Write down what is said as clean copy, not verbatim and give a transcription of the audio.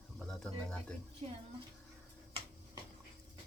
Balatan na natin. Kitchen.